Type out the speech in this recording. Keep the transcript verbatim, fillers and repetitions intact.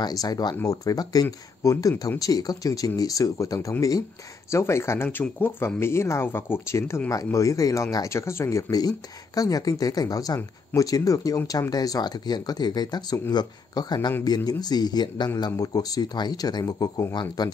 Giai đoạn một với Bắc Kinh, vốn từng thống trị các chương trình nghị sự của Tổng thống Mỹ. Dẫu vậy, khả năng Trung Quốc và Mỹ lao vào cuộc chiến thương mại mới gây lo ngại cho các doanh nghiệp Mỹ. Các nhà kinh tế cảnh báo rằng một chiến lược như ông Trump đe dọa thực hiện có thể gây tác dụng ngược, có khả năng biến những gì hiện đang là một cuộc suy thoái trở thành một cuộc khủng hoảng toàn.